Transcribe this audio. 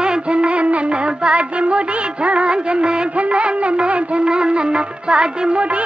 झननन बाजे मोरी झांझन झननन झननन बाजे मोरी।